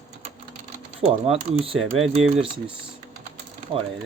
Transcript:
Format USB diyebilirsiniz. Oraya.